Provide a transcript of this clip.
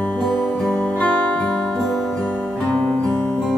(no speech)